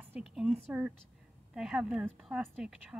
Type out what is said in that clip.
Plastic insert. They have those plastic